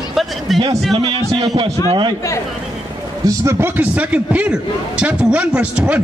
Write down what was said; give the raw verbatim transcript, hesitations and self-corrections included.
But th- Yes, let me answer your question, all right? This is the book of Second Peter, chapter one, verse twenty.